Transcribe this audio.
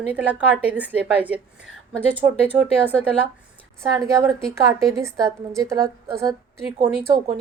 त्याला काटे दिसले पाहिजेत. म्हणजे छोटे छोटे असं त्याला सांडग्यावरती काटे दिसतात, म्हणजे त्याला असं त्रिकोणी चौकोनी.